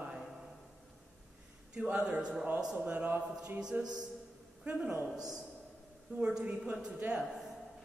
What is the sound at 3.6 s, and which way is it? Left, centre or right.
Speech, centre.